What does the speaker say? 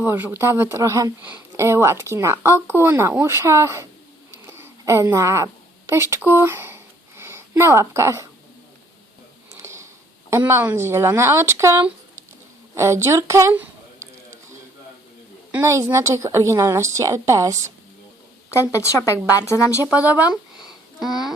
Żółtawe trochę łatki na oku, na uszach, na pyszczku, na łapkach. Ma on zielone oczka, dziurkę, no i znaczek oryginalności LPS. Ten pet shopek bardzo nam się podoba.